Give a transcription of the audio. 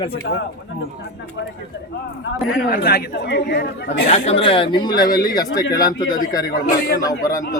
ಅದು ಯಾಕಂದ್ರೆ ನಿಮ್ಮ ಲೆವೆಲ್ಲಿಗೆ ಅಷ್ಟೇ ಕೆಳಹಂತದ ಅಧಿಕಾರಿಗಳು ಮಾತ್ರ ನಾವು ಬರೋಂಥ.